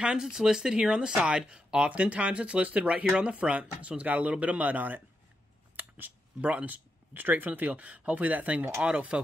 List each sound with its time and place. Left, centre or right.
0.0 s speech: centre